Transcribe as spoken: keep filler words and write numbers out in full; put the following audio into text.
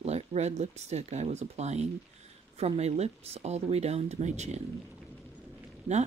red lipstick I was applying from my lips all the way down to my chin. Not